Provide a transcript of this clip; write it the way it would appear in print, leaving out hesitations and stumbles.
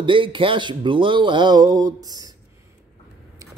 Cash blowout.